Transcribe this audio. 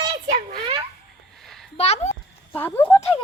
বাবু, বাবু কোথায়?